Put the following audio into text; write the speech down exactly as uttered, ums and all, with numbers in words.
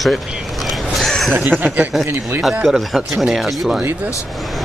Trip. Can, can, can you believe that? I've got about twenty hours Can, can you flight. believe this?